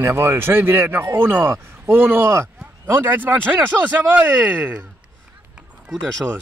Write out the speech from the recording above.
Jawohl, schön wieder nach Onur. Onur. Und jetzt mal ein schöner Schuss, jawohl. Guter Schuss.